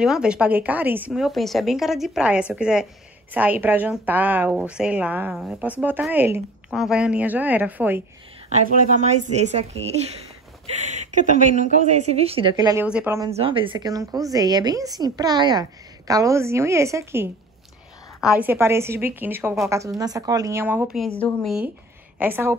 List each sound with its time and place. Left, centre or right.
0.0 s speech: centre
8.6 s speech: right
10.8 s a sound: right
11.1 s a woman's voice: right; by 13.3 s centre
13.3 s a woman's voice: centre